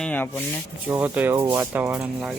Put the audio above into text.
આપણને. જો તો એવું વાતાવરણ લાગે.